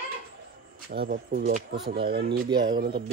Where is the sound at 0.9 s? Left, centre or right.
Right.